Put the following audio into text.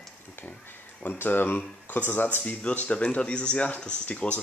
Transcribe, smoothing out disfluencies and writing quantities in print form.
Okay. Und kurzer Satz, wie wird der Winter dieses Jahr? Das ist die große